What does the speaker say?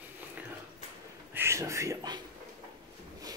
Ashrafiya.